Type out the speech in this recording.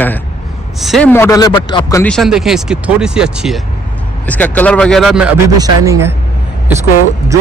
है। Same model है, but आप कंडीशन देखें इसकी थोड़ी सी अच्छी है। इसका कलर वगैरह में अभी भी शाइनिंग है। इसको जो।